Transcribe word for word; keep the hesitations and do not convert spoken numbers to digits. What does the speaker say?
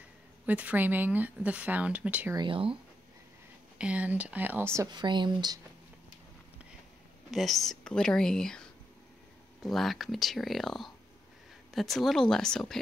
with framing the found material, and I also framed this glittery black material that's a little less opaque.